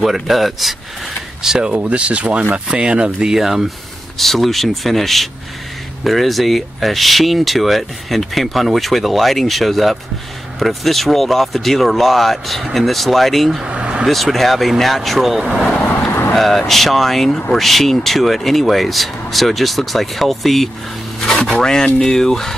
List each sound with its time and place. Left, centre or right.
0.0 s speech: centre
1.7 s speech: centre
13.7 s vehicle: centre
14.0 s speech: centre
16.1 s vehicle: left
16.3 s speech: centre